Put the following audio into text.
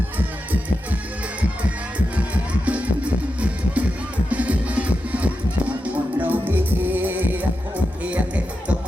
คนเราพี่เคียงคู่เคียงเด็กจง